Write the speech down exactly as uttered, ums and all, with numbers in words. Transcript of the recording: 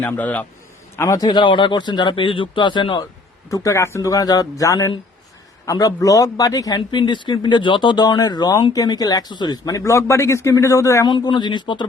আমরা যারা আমার থেকে যারা অর্ডার করছেন, যারা পেজে যুক্ত আছেন, টুকটাক আসছেন দোকানে, যারা জানেন, আমরা block batik, hand print, screen প্রিন্টের যত ধরনের রং, কেমিক্যাল, অ্যাক্সেসরিজ, মানে block batik, screen প্রিন্টের জগতের এমন কোনো জিনিসপত্র।